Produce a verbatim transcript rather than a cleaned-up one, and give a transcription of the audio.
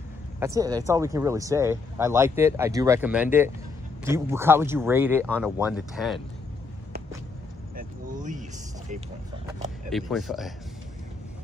That's it. That's all we can really say. I liked it. I do recommend it. Do you, how would you rate it on a one to ten? At least eight point five. eight point five.